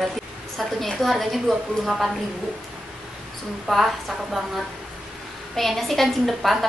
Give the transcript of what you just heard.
Satunya itu harganya 28.000. Sumpah cakep banget. Pengennya sih kancing depan.